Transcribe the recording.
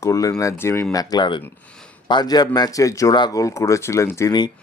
করলেন না Jamie Maclaren. Punjab ম্যাচে জোড়া গোল করেছিলেন তিনি।